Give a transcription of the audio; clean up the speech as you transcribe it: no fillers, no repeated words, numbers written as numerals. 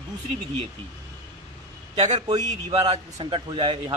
दूसरी विधि ये थी कि अगर कोई रीवा राज संकट हो जाए, यहाँ।